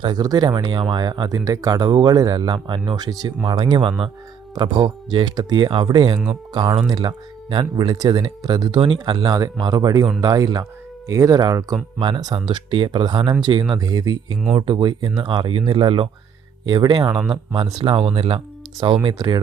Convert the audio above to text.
പ്രകൃതിരമണീയമായ അതിന്റെ കടവുകളിലെല്ലാം അന്വേഷിച്ച് മടങ്ങി വന്ന്, പ്രഭോ, ജ്യേഷ്ഠത്തിയെ അവിടെയെങ്ങും കാണുന്നില്ല. ഞാൻ വിളിച്ചതിന് പ്രതിധ്വനി അല്ലാതെ മറുപടി ഉണ്ടായില്ല. ഏതൊരാൾക്കും മനസന്തുഷ്ടിയെ പ്രദാനം ചെയ്യുന്ന ദേവി എങ്ങോട്ട് പോയി എന്ന് അറിയുന്നില്ലല്ലോ. എവിടെയാണെന്നും മനസ്സിലാകുന്നില്ല. സൗമിത്രിയുടെ